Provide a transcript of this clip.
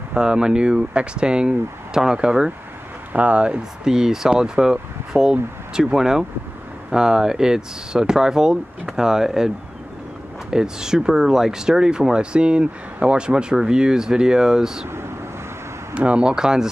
My new Extang tonneau cover. It's the Solid Fold 2.0. It's a trifold. It's super like sturdy from what I've seen. I watched a bunch of reviews, videos, all kinds of